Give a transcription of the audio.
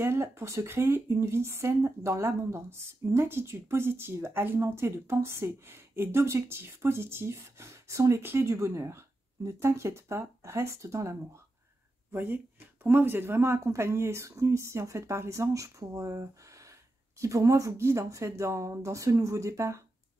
Pour se créer une vie saine dans l'abondance. Une attitude positive alimentée de pensées et d'objectifs positifs sont les clés du bonheur. Ne t'inquiète pas, reste dans l'amour. Vous voyez? Pour moi, vous êtes vraiment accompagné et soutenu ici en fait par les anges qui pour moi vous guident en fait dans ce nouveau départ.